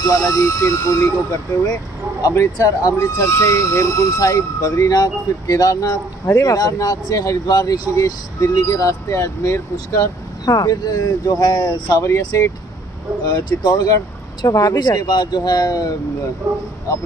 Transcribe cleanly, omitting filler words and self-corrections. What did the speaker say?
ज्वालाजी, चिंतपूर्णी को करते हुए अमृतसर, अमृतसर से हेमकुंड साहिब, बद्रीनाथ, फिर केदारनाथ, अरे बाप रे। केदारनाथ से हरिद्वार, ऋषिकेश, दिल्ली के रास्ते अजमेर, पुष्कर, फिर जो है सावरिया सेठ, चित्तौड़गढ़। अच्छा, वहाँ भी उसके बाद जो है।